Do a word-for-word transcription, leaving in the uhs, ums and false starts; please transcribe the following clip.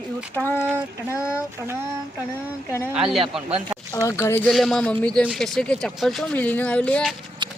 એવું ટણક ટણક ટણક ટણક ટણક. હાલ્યા પણ બંધ. હવે ઘરે જલે મારા મમ્મી તો એમ કહેશે કે ચપ્પલ ચો મિલીને આવ્યો લે.